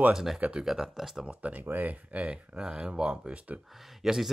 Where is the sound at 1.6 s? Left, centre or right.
Right.